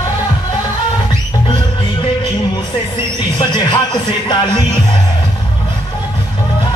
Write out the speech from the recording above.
लड़की देखी मुंह से सीटी बजे हाथ से ताली।